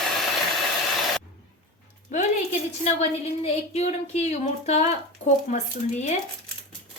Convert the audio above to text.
Böyleyken içine vanilini ekliyorum ki yumurta kokmasın diye.